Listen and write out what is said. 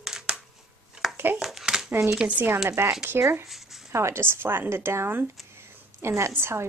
Okay, and then you can see on the back here how it just flattened it down, and that's how